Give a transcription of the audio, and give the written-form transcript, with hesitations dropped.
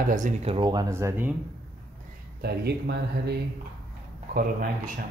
بعد از اینی که روغن زدیم، در یک مرحله کار رنگش هم.